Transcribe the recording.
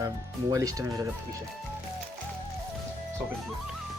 Mobile স্ট্যান্ডের ভিতরে ইসে সকেটগুলো।